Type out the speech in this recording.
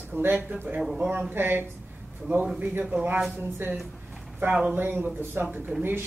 Collector for ad valorem tax, for motor vehicle licenses, file a lien with the Sumter Commission.